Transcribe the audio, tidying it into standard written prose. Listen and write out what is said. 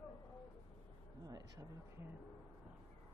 Right, let's have a look here.